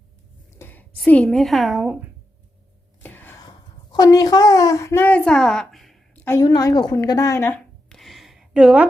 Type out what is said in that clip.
สี่ไม้เท้า คนนี้เขาน่าจะ อายุน้อยกว่าคุณก็ได้นะ หรือว่า